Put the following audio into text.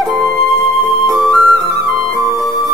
(no speech)